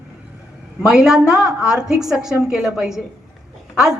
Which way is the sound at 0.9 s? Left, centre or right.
Centre.